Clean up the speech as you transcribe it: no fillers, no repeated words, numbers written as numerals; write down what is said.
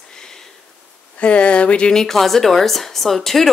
We do need closet doors. So two